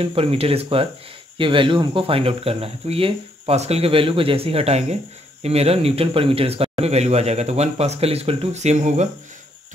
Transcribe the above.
पर metre square, ये value हमको फाइंड आउट करना है। तो ये पास्कल के वैल्यू को जैसे ही हटाएंगे ये मेरा न्यूटन पर मीटर स्क्वायर में वैल्यू आ जाएगा। तो 1 pascal equal to same होगा।